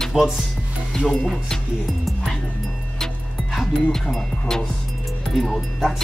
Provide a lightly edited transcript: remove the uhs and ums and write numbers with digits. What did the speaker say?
But your works here, I don't know. How do you come across, you know, that?